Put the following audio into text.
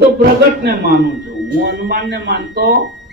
તો પ્રગટને માનું છું, હું હનુમાનને માનતો.